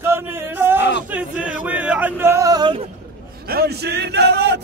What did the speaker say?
خنينا وطيزي وعنان مشينا.